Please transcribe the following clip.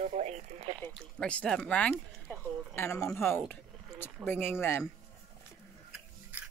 They still haven't rang, and I'm on hold, ringing them.